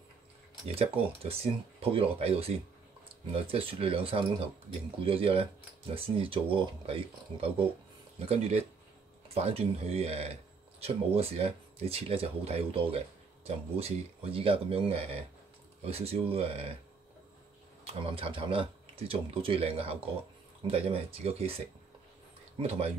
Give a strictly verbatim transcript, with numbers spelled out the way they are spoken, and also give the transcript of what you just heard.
椰汁糕就先鋪咗落個底度先，然後即係雪你兩三個鐘頭凝固咗之後咧，然後先至做嗰個紅底紅豆糕。嗱，跟住咧反轉佢誒出模嗰時咧，你切咧就好睇好多嘅，就唔會好似我依家咁樣誒有少少誒岩岩慘慘啦，即係做唔到最靚嘅效果。咁但係因為自己屋企食，咁啊同埋。